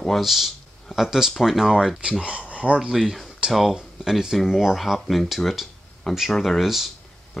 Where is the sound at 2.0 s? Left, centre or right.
Right.